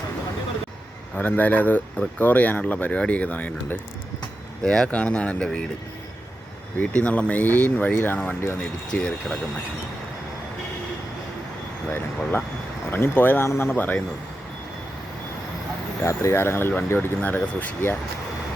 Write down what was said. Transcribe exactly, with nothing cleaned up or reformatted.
അവരെന്തായാലും അത് റിക്കവർ ചെയ്യാനുള്ള പരിപാടിയൊക്കെ തുടങ്ങിയിട്ടുണ്ട്. ദേ കാണുന്നതാണ് എന്റെ വീട്. വീട്ടിൽ നിന്നുള്ള മെയിൻ വഴിയിലാണ് വണ്ടി വന്ന് ഇടിച്ച് കയറി കിടക്കുന്നത്. എന്തായാലും കൊള്ളാം. ഉറങ്ങിപ്പോയതാണെന്നാണ് പറയുന്നത്. രാത്രികാലങ്ങളിൽ വണ്ടി ഓടിക്കുന്നവരൊക്കെ സൂക്ഷിക്കുക.